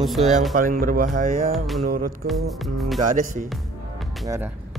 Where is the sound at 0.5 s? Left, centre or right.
Right.